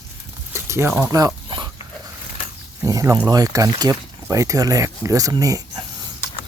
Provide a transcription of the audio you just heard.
จะเคลียร์ออกแล้ว นี่ร่องรอยการเก็บไปเทื่อแรกเหลือส่ำนี้